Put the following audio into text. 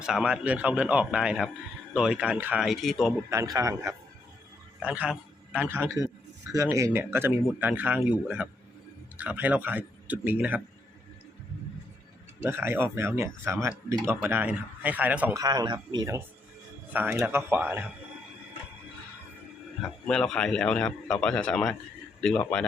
สามารถเลื่อนเข้าเลื่อนออกได้นะครับ โดยการคลายที่ตัวหมุดด้านข้างครับ ด้านข้างคือเครื่องเองเนี่ยก็จะมีหมุดด้านข้างอยู่นะครับ ครับ ให้เราคลายจุดนี้นะครับ เมื่อคลายออกแล้วเนี่ยสามารถดึงออกมาได้นะครับ ให้คลายทั้งสองข้างนะครับ มีทั้ง ซ้ายแล้วก็ขวานะครับ ครับ เมื่อเราคลายแล้วนะครับ เราก็จะสามารถดึงออกมา